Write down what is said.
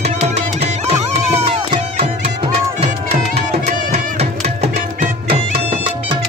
(no speech)